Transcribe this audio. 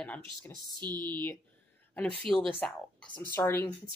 And I'm just going to see, I'm going to feel this out because I'm starting, it's